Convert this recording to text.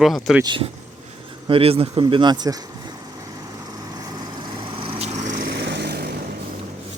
Дорога тричі в різних комбінаціях.